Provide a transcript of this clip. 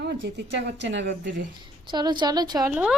আমার যেতে ইচ্ছা করছে না রোদ্দুরে। চলো চলো চলো।